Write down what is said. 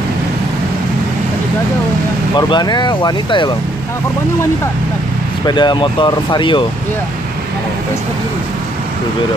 Korbannya wanita ya, Bang? Nah, korbannya wanita. Sepeda motor Vario. Iya. Biru. Biru.